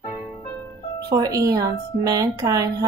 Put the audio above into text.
For eons, mankind